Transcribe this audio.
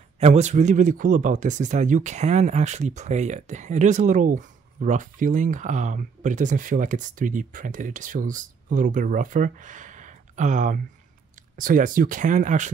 And what's really, really cool about this is that you can actually play it. It is a little rough feeling, but it doesn't feel like it's 3D printed. It just feels a little bit rougher. So yes, you can actually